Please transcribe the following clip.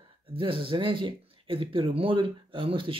12 занятий. Это первый модуль. Мы встречаемся.